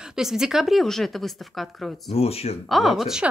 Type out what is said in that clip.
То есть в декабре уже эта выставка откроется? Ну, вот сейчас. А, вот сейчас.